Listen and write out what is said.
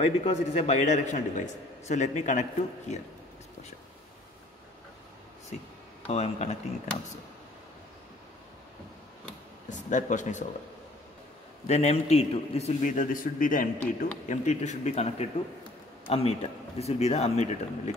Why? Because it is a bidirectional device. So let me connect to here, this portion. See how I am connecting, you can observe. Yes, that portion is over. Then MT2, this should be the MT2. MT2 should be connected to ammeter. This will be the ammeter terminal.